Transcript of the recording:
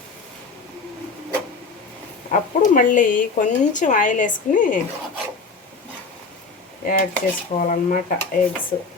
అప్పుడు మళ్ళీ కొంచెం ఆయిల్ వేసుకుని యాడ్ చేసుకోవాలన్నమాట ఎగ్స్.